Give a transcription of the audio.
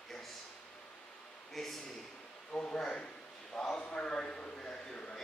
Yes. Macy, go right. She follows my right foot back here.